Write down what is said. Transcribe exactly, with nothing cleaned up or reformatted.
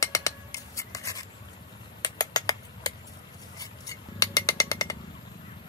(no speech)